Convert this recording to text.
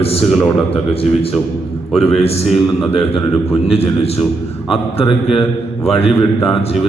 വേശ്യകളോടൊത്തൊക്കെ ജീവിച്ചു. ഒരു വേശ്യയിൽ നിന്ന് അദ്ദേഹത്തിനൊരു കുഞ്ഞ് ജനിച്ചു. അത്രയ്ക്ക് വഴിവിട്ട ജീവിത.